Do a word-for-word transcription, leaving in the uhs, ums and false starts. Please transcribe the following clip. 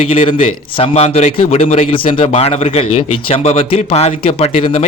இருந்து சம்மாந்துறைக்கு விடுமுறையில் சென்ற மாணவர்கள் இச்சம்பவத்தில் பாதிக்கப்பட்டிருந்தமை.